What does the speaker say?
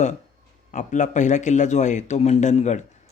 आपला पहिला किल्ला जो आहे तो मंडणगड.